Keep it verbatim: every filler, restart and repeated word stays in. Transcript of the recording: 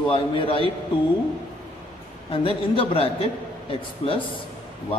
So I may write two and then in the bracket x plus y.